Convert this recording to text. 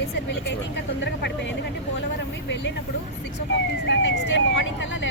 Sir, వీళ్ళకైతే ఇంకా తొందరగా పడిపోయాయి. ఎందుకంటే పోలవరం వెళ్ళినప్పుడు 6 o'clock తీసిన next day morning కల్లా.